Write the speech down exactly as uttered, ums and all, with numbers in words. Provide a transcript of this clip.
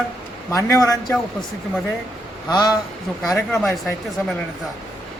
मान्यवरांच्या उपस्थितीमध्ये हा जो कार्यक्रम आहे साहित्य संमेलनाचा.